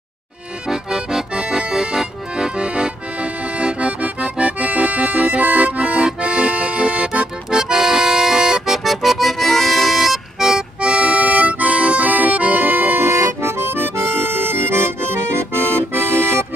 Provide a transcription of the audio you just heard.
(no speech)